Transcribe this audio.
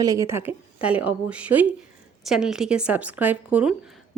লেগে থাকে তাহলে অবশ্যই চ্যানেলটিকে সাবস্ক্রাইব করুন।